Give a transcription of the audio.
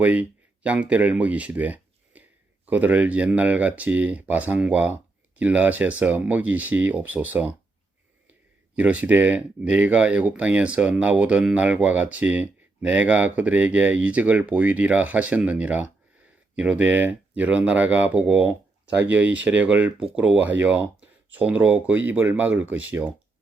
양떼를 먹이시되 그들을 옛날같이 바산과 길르앗에서 먹이시옵소서. 이르시되 내가 애굽 땅에서 나오던 날과 같이 내가 그들에게 이적을 보이리라 하셨느니라. 이르되 여러 나라가 보고 자기의 세력을 부끄러워하여 손으로 그 입을 막을 것이요.